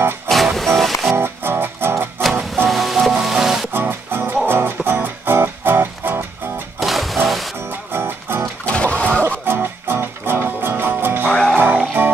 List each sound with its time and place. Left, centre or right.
0.3 s music: centre
1.1 s music: right
2.5 s music: centre
3.7 s music: right
6.8 s music: centre
7.9 s music: right
8.6 s music: centre
9.5 s music: right